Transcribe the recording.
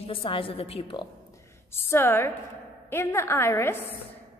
The size of the pupil. So in the iris,